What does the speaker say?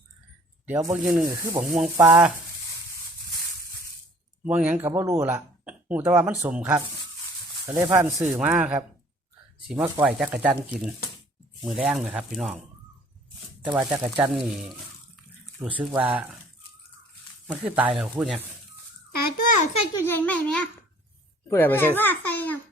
เดี๋ยวเบิ่งอย่างหนึ่งก็คือบักม่วงป่า ม่วงหยังก็บ่รู้ล่ะ ฮู้แต่ว่ามันส้มคัก ก็เลยพากันซื้อมาครับ สิมาก้อยจักจั่นกินมื้อแลงนะครับ พี่น้อง แต่ว่าจักจั่นนี่ รู้สึกว่า มันคือตายแล้วพูดเนี่ย ตายตัวใส่ตู้เย็นไหมแม่ ผู้ใดไปใส่ ว่าใส่เนาะ